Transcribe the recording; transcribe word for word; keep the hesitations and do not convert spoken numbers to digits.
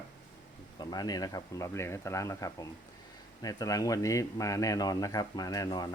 ประมาณนี้นะครับสำหรับเลขในตารางนะครับผม ในตารางงวดนี้มาแน่นอนนะครับ มาแน่นอน